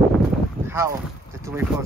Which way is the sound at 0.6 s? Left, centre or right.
Centre.